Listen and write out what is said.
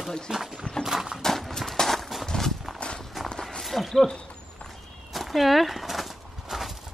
That's good. Yeah.